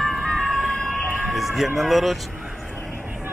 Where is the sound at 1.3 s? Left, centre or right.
Centre.